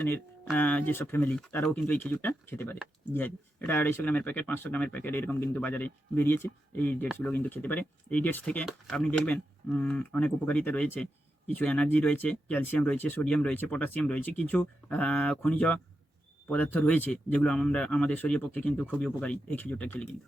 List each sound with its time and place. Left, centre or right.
0.0 s speech: centre